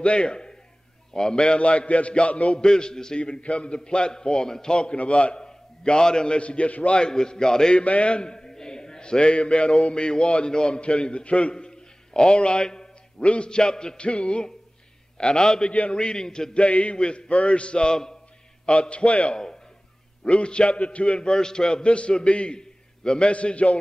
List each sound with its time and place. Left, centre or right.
0.0 s a man's voice: left
2.6 s a man's voice: centre
3.2 s a man's voice: left
4.9 s a man's voice: left
7.0 s a man's voice: centre
7.7 s a man's voice: left
11.5 s a man's voice: centre
15.7 s a man's voice: left
16.0 s a man's voice: centre
18.7 s a man's voice: left